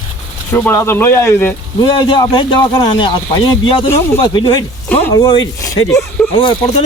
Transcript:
શું પણ આ તો લોહી આવ્યું છે. લોહી આવી છે, આપણે જ દવા કરા અને આ ભાઈને બિયા તો નહીં, હું બસ ભેલું હેડ. હા, હળવો હેડ હેડ, હળવો પડતો.